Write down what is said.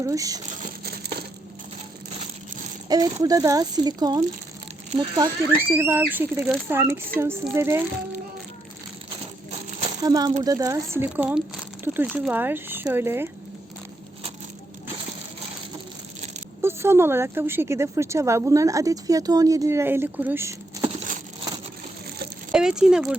Kuruş. Evet, burada da silikon mutfak gereçleri var. Bu şekilde göstermek istiyorum sizlere. Hemen burada da silikon tutucu var. Şöyle. Bu son olarak da bu şekilde fırça var. Bunların adet fiyatı 17 lira 50 kuruş. Evet, yine burada.